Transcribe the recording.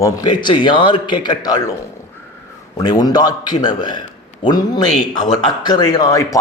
உன் பேச்சை யார் கேட்கட்டாலும் உன்னை உண்டாக்கினவர் உன்னை அவர் அக்கறையாய்.